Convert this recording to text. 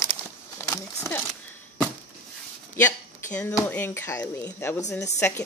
Mixed up. Yep, Kendall and Kylie. That was in the second.